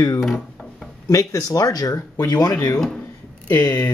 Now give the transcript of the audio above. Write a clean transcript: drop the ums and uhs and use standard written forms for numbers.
To make this larger, what you want to do is